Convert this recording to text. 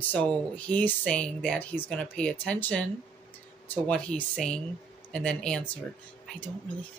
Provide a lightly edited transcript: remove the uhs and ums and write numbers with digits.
So he's saying that he's going to pay attention to what he's saying and then answer. I don't really